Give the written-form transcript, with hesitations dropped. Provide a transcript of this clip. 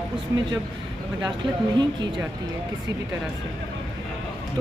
उसमें जब मुदाखलत नहीं की जाती है किसी भी तरह से।